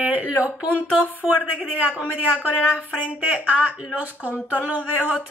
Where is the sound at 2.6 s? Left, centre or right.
Centre.